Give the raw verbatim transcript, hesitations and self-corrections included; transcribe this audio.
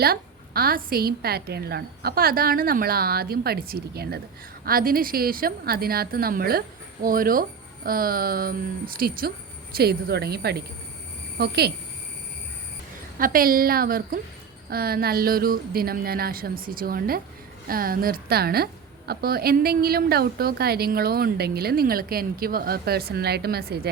ആ സെയിം പാറ്റേണിലാണ്. അപ്പോൾ അതാണ് നമ്മൾ ആദ്യം പഠിച്ചിരിക്കേണ്ടത്. അതിനുശേഷം അതിനകത്ത് നമ്മൾ ഓരോ സ്റ്റിച്ചും ചെയ്തു തുടങ്ങി പഠിക്കും. ഓക്കെ, അപ്പോൾ എല്ലാവർക്കും നല്ലൊരു ദിനം ഞാൻ ആശംസിച്ചുകൊണ്ട് നിർത്താണ്. അപ്പോൾ എന്തെങ്കിലും ഡൗട്ടോ കാര്യങ്ങളോ ഉണ്ടെങ്കിൽ നിങ്ങൾക്ക് എനിക്ക് പേഴ്സണലായിട്ട് മെസ്സേജ്.